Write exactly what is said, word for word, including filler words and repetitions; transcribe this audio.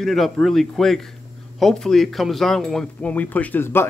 Unit up really quick. Hopefully it comes on when we, when we push this button.